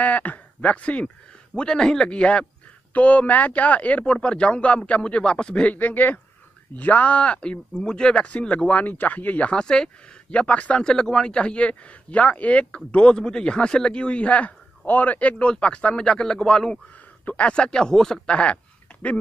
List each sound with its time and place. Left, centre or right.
0.0 s speech: left
1.5 s a man's voice: centre
5.8 s a man's voice: left
9.5 s a man's voice: centre
10.8 s a man's voice: centre
17.2 s a sound: left
17.5 s speech: centre
18.3 s a man's voice: left